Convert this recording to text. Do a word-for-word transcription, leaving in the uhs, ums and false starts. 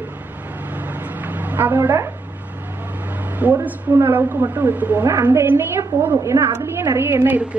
அதோட ஒரு ஸ்பூன் அளவுக்கு மட்டும் விட்டுக்கோங்க. அந்த எண்ணெயே போதும், ஏன்னா அதுலேயே நிறைய எண்ணெய் இருக்குது.